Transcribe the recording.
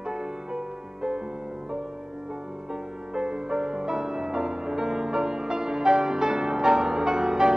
(no speech)